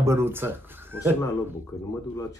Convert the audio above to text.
Bănuță. O sunat Lobu, că nu mă duc la.